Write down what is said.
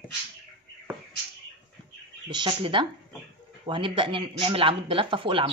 بالشكل ده، وهنبدأ نعمل عمود بلفة فوق العمود.